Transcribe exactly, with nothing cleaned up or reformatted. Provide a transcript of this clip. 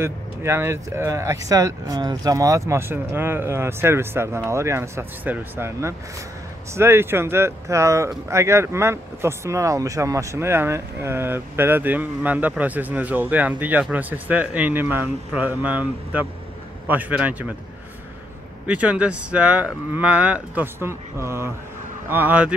Yəni əksər cəmaət maşını servislərdən alır, yəni satış servislərindən. Sizə ilk öncə, əgər mən dostumdan almışam maşını, yəni e, belə deyim, məndə proses necə oldu? Yəni digər prosesdə eyni mənim, məndə baş verən kimidir. İlk öncə sizə mənə dostum ə, adi.